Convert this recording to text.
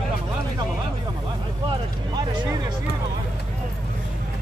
Igramo, ajmo, igramo, ajmo, igramo, ajmo. Ajde, širi, širi malo, ajde.